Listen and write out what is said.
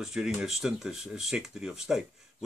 During her stint as Secretary of State.